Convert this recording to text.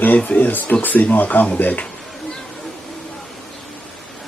Esitokisini ungakhange ubethwe?